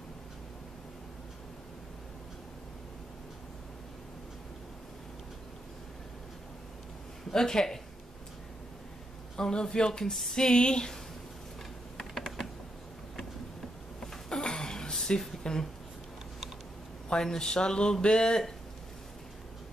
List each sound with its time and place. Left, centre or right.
7.2 s speech: centre
9.4 s speech: centre
12.0 s typing: centre
13.9 s a sound: centre
15.0 s speech: centre
17.1 s speech: centre